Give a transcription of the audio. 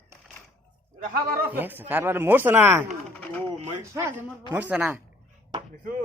কারবার মরছে না, মরছে না।